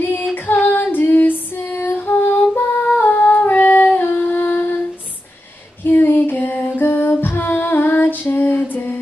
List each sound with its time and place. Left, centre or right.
0.0 s female singing: left
3.0 s a sound: left
5.9 s music: left